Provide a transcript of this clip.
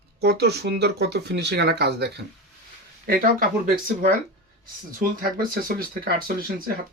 কত সুন্দর, কত ফিনিশিং আলা কাজ দেখেন। এটাও কাপড় বেক্সি ভয়েল, ঝুল থাকবে 46 থেকে 48 ইঞ্চি, হাত।